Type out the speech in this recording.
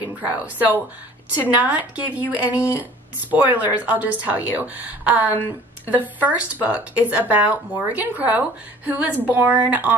Crow. So to not give you any spoilers, I'll just tell you. The first book is about Morrigan Crow, who was born